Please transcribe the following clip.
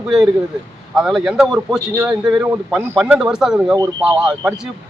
இருக்கிறது. அதனால் எந்த ஒரு போஸ்டிங்கும் இந்த வரையும் வந்து 12 வருஷம் ஆகுதுங்க. ஒரு படித்து.